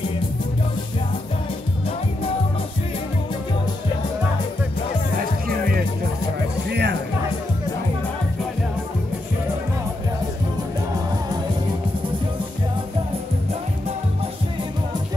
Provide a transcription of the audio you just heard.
А с кем я тут? С Леной.